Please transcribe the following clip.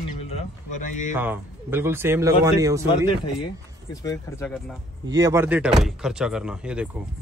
नहीं मिल रहा, वरना ये हाँ बिल्कुल सेम लगवानी है उसमें भी। वर्थ it है ये, इस पे खर्चा करना। ये वर्थ it है भाई खर्चा करना। ये देखो।